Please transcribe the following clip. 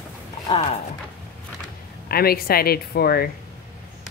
I'm excited for